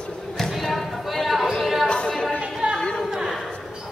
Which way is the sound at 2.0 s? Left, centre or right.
Centre.